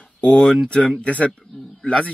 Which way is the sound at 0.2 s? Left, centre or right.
Left.